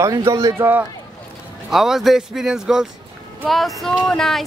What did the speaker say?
Vlogging चल्दैछ। How was the experience, girls? Wow, so nice.